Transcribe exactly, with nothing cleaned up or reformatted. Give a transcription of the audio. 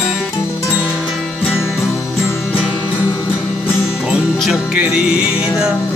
Concha querida.